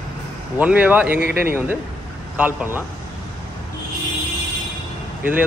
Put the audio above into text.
One வேவாக எங்ககிட்டே நீங்கள் வந்து கால் பண்ணலாம். இதில்.